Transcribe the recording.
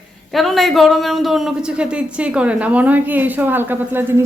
কেননা এই গরমের মধ্যে অন্য কিছু খেতে ইচ্ছেই করে না, মনে হয় কি এইসব হালকা পাতলা জিনিস।